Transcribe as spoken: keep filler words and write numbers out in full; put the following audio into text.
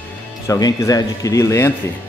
Se alguém quiser adquirir lente.